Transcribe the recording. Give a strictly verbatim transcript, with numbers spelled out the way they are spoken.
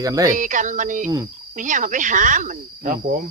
กันเลย ตีกันมันนี่ อืม มีเฮียงเขาไปหามัน ครับผม